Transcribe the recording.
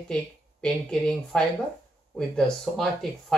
Pain carrying fiber with the somatic.